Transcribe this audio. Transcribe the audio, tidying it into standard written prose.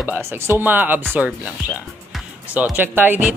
Mababasag. So, ma-absorb lang siya. So, check tayo dito.